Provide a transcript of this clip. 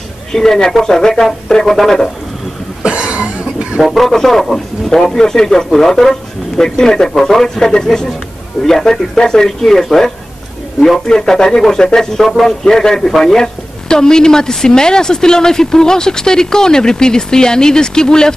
1910 τρέχοντα μέτρα. Ο πρώτος όροφος, ο οποίος είναι και ο σπουδαιότερος, εκτείνεται προς όλες τις κατευθύνσεις, διαθέτει 4 κύριες στοές, οι οποίες καταλήγουν σε θέσεις όπλων και έργα επιφανείας. Το μήνυμα της ημέρας έστειλαν ο Υφυπουργός Εξωτερικών Ευριπίδης Στυλιανίδης και οι βουλευτές.